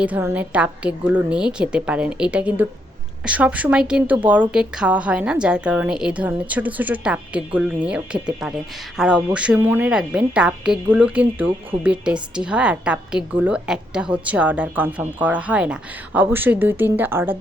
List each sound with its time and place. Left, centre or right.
0.0 s a woman's voice: centre